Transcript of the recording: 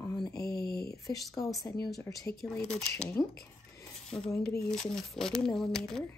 On a fish skull Senyo's articulated shank. We're going to be using a 40 millimeter.